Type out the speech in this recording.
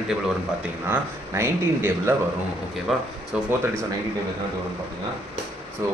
Table வரும்னு பார்த்தீங்கன்னா 19 டேபிளில் வரும். ஓகேவா? So 437 19 table எத்தனை வரும்னு பார்த்தீங்கன்னா, ஸோ.